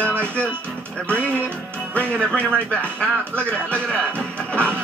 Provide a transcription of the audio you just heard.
Like this, and bring it here, bring it and bring it right back. Huh? Look at that, look at that.